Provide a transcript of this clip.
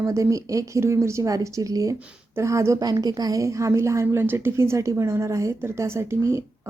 मध्ये मी एक हिरवी मिरची बारीक चिरली आहे. तर हा जो पॅनकेक आहे हा मी लहान मुलांच्या टिफिनसाठी बनवणार आहे. तर त्यासाठी मी